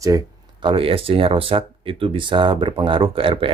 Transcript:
Kalau ESC-nya rusak, itu bisa berpengaruh ke RPM.